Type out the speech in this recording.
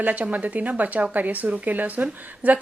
दलाच्या मदतीनं बचाव कार्य सुरू केलं असून.